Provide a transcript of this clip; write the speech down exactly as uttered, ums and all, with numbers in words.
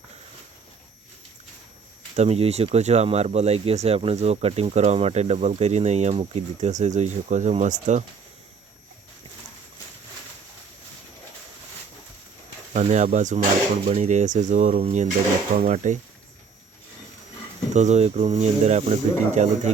તમે જોઈ શકો છો, આ માર્બલ આવી ગયો છે. આપણે જો કટિંગ કરવા માટે ડબલ કરીને અહીંયા મૂકી દીધો છે, જોઈ શકો છો મસ્ત. અને આ બાજુ માલ પણ બની રહ્યો છે, જો રૂમની અંદર નાખવા માટે. તો જો એક રૂમની અંદર આપણે ફિટિંગ ચાલુ થઈ.